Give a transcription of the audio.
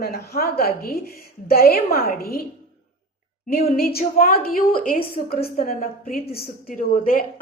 ಹಾಗಾಗಿ ದಯಮಾಡಿ ನೀವು ನಿಜವಾಗಿಯೂ ಏಸು ಕ್ರಿಸ್ತನನ್ನ ಪ್ರೀತಿಸುತ್ತಿರುವುದೇ.